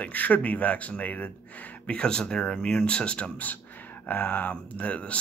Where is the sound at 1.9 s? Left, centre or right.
Centre.